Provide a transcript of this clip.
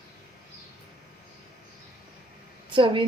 चवी.